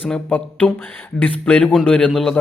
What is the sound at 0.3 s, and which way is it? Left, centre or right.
Speech, left.